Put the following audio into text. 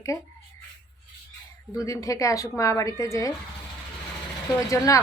দুদিন থেকে আসুক মা বাড়িতে যেয়ে, তো ওই জন্য।